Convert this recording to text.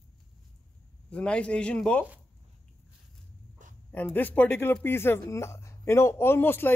It's a nice Asian bow. And this particular piece of, you know, almost like